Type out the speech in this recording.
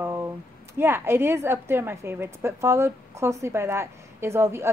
Yeah, it is up there my favorites, but followed closely by that is all the